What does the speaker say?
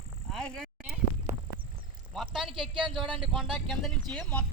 Hi friends, మొత్తానికి ఎక్కాను చూడండి కొండ కింద నుంచి. మొత్తం.